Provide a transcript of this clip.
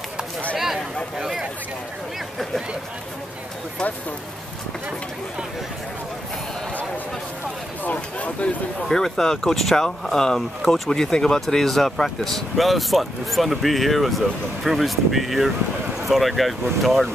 Here with Coach Chow. Coach, what do you think about today's practice? Well, it was fun. It was fun to be here. It was a privilege to be here. I thought our guys worked hard.